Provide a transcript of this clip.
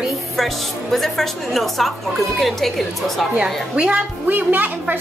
Was it freshman? No, sophomore, because we couldn't take it until sophomore year. We met in first.